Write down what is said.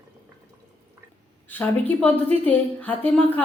সাবেকি পদ্ধতিতে হাতে মাখা।